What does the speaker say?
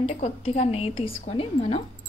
అంటే కొద్దిగా నెయ్యి తీసుకొని మనం